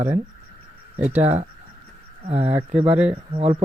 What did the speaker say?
পারেন। এটা একেবারে অল্প।